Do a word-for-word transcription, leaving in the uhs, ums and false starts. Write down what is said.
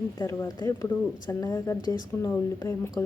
తర్వాత ఇప్పుడు సన్నగా కట్ చేసుకున్న ఉల్లిపాయ ముక్కలు.